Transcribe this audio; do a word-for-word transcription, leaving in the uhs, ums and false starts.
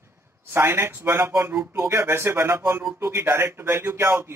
Sine x one upon root two हो गया। वैसे one upon root two की डायरेक्ट वैल्यू क्या होती है?